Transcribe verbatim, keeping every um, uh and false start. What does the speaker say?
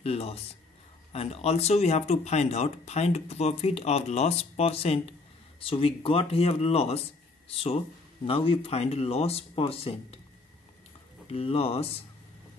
Loss. And also we have to find out find profit or loss percent. So we got here loss, so now we find loss percent. Loss.